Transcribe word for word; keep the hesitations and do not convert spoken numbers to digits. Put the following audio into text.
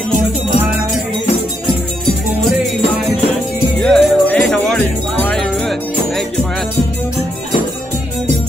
Muito mais, porém mais do que Yeah. Hey, how are you? How are you? Good. Thank you for asking.